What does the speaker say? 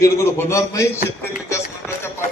गडबड होणार नाही. शेतकरी विकास मंडळाच्या.